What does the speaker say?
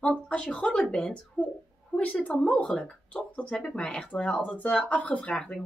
Want als je goddelijk bent, hoe is dit dan mogelijk? Toch? Dat heb ik mij echt wel altijd afgevraagd.